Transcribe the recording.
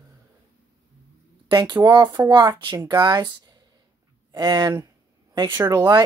Thank you all for watching, guys. And make sure to like.